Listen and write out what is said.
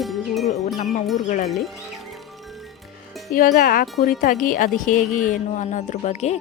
ನಮ್ಮ ಊರುಗಳಲ್ಲಿ. ಇವಾಗ ಆ ಕುರಿತಾಗಿ ಅದು ಹೇಗೆ ಏನು ಅನ್ನೋದ್ರ ಬಗ್ಗೆ.